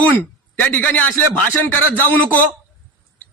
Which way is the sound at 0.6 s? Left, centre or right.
Centre.